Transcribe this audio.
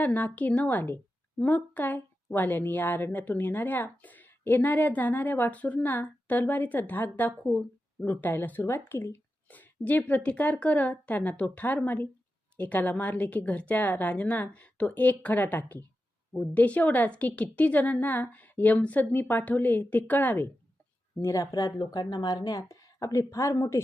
नाकी नऊ आले. मग काय, वाल्याने या अरण्यातून येणाऱ्या जाणाऱ्या वाटसरूंना तलवारीचा धाक दाखवून लुटायला सुरुवात केली. जे प्रतिकार करत त्यांना तो ठार मारी. एकाला मारले की घरच्या रांजणात तो एक खडा टाकी. उद्देश एवढाच की किती जणांना यमसदनी पाठवले ते कळावे. निरपराध लोकांना मारण्यात आपले फार मोठे.